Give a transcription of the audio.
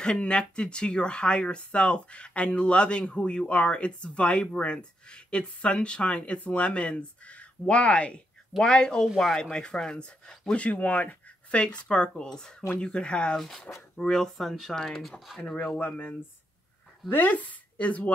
Connected to your higher self and loving who you are. It's vibrant. It's sunshine. It's lemons. Why? Why, oh why, my friends, would you want fake sparkles when you could have real sunshine and real lemons? This is what